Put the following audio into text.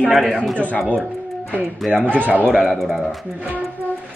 Le da mucho sabor. Sí. Le da mucho sabor a la dorada.